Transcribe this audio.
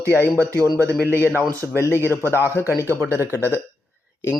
59 million ounce வெள்ளி இருப்பதாக கணிக்கப்பட்டிருக்கின்றது.